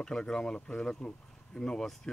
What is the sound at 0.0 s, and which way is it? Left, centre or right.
Speech, centre.